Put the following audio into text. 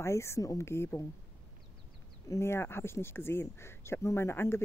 Weißen Umgebung. Mehr habe ich nicht gesehen. Ich habe nur meine